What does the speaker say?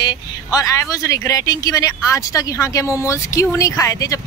और I was regretting कि मैंने आज तक यहाँ के मोमोज क्यों नहीं खाए थे, जबकि।